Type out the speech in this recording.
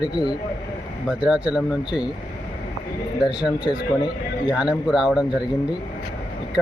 ఇక్కడికి భద్రాచలం నుంచి దర్శనం చేసుకొని యానంకు రావడం జరిగింది. ఇక్కడ.